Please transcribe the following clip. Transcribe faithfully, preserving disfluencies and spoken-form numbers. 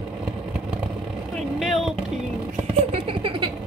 I'm melting.